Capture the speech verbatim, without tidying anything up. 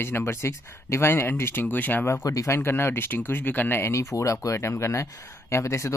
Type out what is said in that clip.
Page number six, define and distinguish, यहाँ पे आपको डिफाइन करना है और डिस्टिंग्विश भी करना है, एनी फोर आपको अटेम्प्ट करना है। यहाँ पे देख सकते हो।